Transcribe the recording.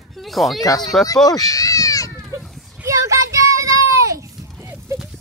Come on, Casper, push. You can do this!